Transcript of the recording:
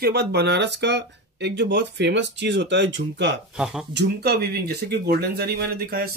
के बाद बनारस का एक जो बहुत फेमस चीज होता है झुमका। हाँ। झुमका वीविंग, जैसे कि गोल्डन जरी मैंने दिखाया,